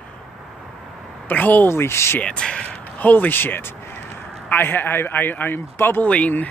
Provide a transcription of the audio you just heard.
But holy shit. Holy shit. I'm bubbling.